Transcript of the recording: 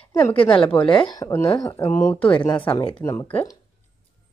നമുക്ക് നല്ലപോലെ ഒന്ന് മൂത്ത് വരുന്ന സമയത്ത് നമുക്ക്